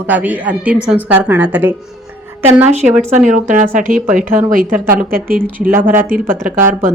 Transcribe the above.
गावी अंतिम संस्कार करण्यात आले. त्यांना शेवटचा निरोप देण्यासाठी पैठण व इतर तालुक्यातील, जिल्हाभरातील पत्रकार.